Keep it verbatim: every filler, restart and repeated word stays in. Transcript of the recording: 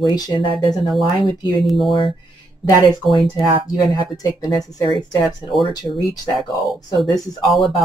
That doesn't align with you anymore, that is going to have, you're gonna have to take the necessary steps in order to reach that goal. So this is all about